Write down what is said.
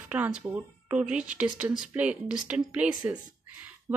Transport to reach distant places.